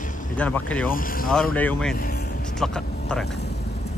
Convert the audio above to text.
إذا باقي لهم نهار ولا يومين تطلق الطريق.